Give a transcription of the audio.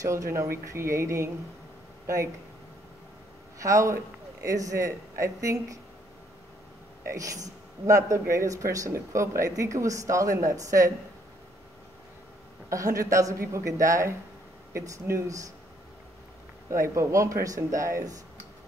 Children are we creating? Like, how is it? I think he's not the greatest person to quote, but I think it was Stalin that said 100,000 people could die. It's news. Like, but one person dies.